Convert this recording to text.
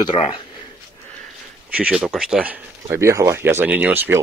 Ведра. Чичи только что побегала, я за ней не успел.